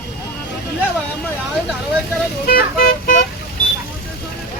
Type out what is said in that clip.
లేవా అమ్మ? 60 ఎకరాలు.